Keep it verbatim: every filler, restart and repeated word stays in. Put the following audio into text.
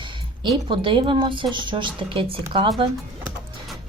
І подивимося, що ж таке цікаве.